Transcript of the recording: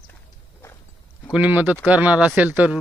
कुणी मदत करणार असेल तर.